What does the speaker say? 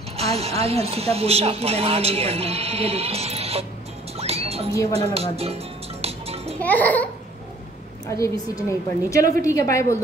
आज हर्षिता बोल रही है कि मैंने ये नहीं पढ़ना, ये देखो अब ये वाला लगा दिया। आज ABCD नहीं पढ़नी। चलो फिर ठीक है, बाय बोल दो।